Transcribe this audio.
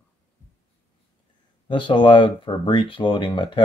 This allowed for breech loading